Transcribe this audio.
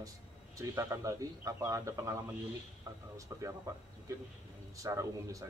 Ceritakan tadi, apa ada pengalaman unik atau seperti apa Pak? Mungkin secara umumnya saja.